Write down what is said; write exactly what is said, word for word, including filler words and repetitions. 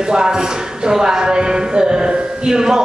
Quali trovare eh, il modo.